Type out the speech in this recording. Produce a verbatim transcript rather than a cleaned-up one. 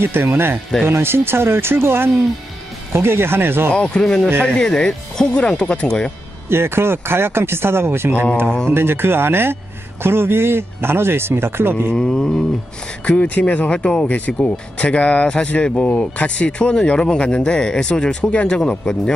때문에 네. 그거는 신차를 출고한 고객에 한해서. 어, 그러면은 예. 할리의 내, 호그랑 똑같은 거예요? 예, 그 약간 비슷하다고 보시면 됩니다. 아. 근데 이제 그 안에 그룹이 나눠져 있습니다. 클럽이. 음, 그 팀에서 활동하고 계시고, 제가 사실 뭐 같이 투어는 여러 번 갔는데 에스오지를 소개한 적은 없거든요.